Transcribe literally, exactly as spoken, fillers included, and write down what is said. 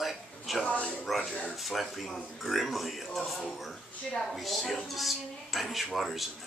Black Jolly Roger flapping grimly at the fore, we sailed the Spanish waters in the